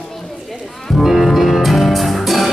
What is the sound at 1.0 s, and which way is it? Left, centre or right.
Music, centre.